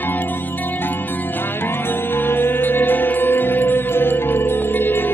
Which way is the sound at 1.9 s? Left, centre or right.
Left.